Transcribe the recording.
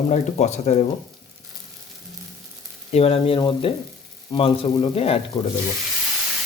আমরা একটু কষাতে দেবো। এবার আমি এর মধ্যে মাংসগুলোকে অ্যাড করে দেবো।